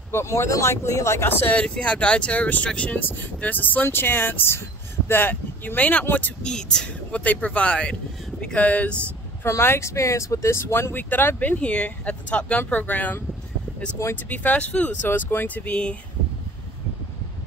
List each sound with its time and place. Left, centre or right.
0.1 s speech: left
1.3 s speech: left
1.6 s speech: centre
6.4 s speech: centre
9.4 s speech: left
14.0 s speech: left
14.3 s speech: left